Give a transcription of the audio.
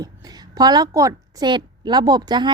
พอเรากดเสร็จระบบจะให้